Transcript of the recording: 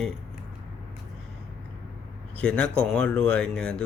เขียนหน้ากล่องว่ารวยเนื้อ